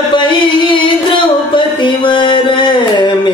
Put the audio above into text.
పై ద్రౌపది వర.